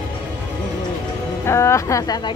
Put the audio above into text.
Oh,